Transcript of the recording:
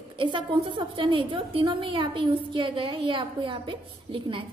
ऐसा कौन सा सब्सटेंस है जो तीनों में यहाँ पे यूज किया गया है, ये आपको यहाँ पे लिखना है।